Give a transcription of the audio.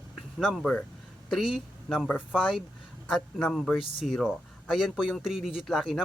Number 3, number 5, at number 0. Ayan po yung 3-digit lucky number.